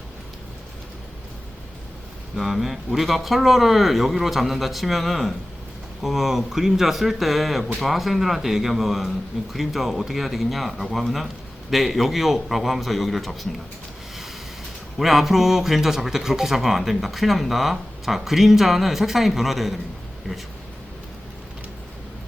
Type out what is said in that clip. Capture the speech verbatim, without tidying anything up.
그 다음에 우리가 컬러를 여기로 잡는다 치면은 그러면 그림자 쓸 때 보통 학생들한테 얘기하면 그림자 어떻게 해야 되겠냐 라고 하면은 네, 여기요 라고 하면서 여기를 잡습니다. 우리 앞으로 그림자 잡을 때 그렇게 잡으면 안 됩니다. 큰일 납니다. 자, 그림자는 색상이 변화돼야 됩니다. 이런 식으로.